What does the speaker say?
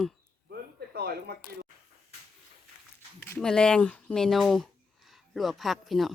เบิ้งไปต่อยลงมากิน มื้อแลงเมนู ลวกผักพี่น้อง